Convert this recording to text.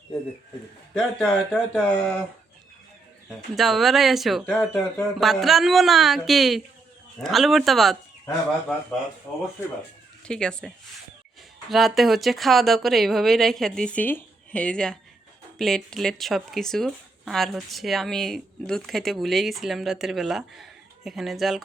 এই যে, এই যে। Tata tata. যাও, বেড়াই এসো। Tata tata. ভাত রানবো না কি? আলু ভর্তা ভাত? হ্যাঁ, ভাত ভাত ভাত, অবশ্যই ভাত। ঠিক আছে। রাতে হচ্ছে খাওয়া দাওয়া করে এইভাবেই রেখে দিছি, এই যা প্লেট টেলেট সব কিছু। আর হচ্ছে আমি দুধ খাইতে ভুলে গেছিলাম রাতের বেলা, এখানে জাল।